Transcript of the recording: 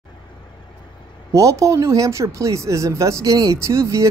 Walpole, New Hampshire Police is investigating a two-vehicle